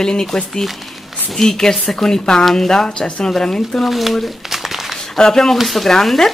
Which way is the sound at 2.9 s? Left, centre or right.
Left.